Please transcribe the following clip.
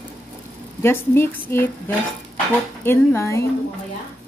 Just mix it, just put in lime.